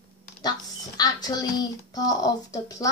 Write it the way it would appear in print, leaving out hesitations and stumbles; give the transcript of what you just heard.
That's actually part of the plan.